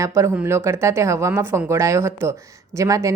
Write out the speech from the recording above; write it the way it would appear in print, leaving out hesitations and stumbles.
પર હુમલો કરતા તે હવામાં ફંગોળાયો હતો, જેમાં તેને.